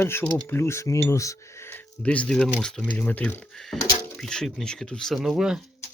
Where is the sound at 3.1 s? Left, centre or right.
Left.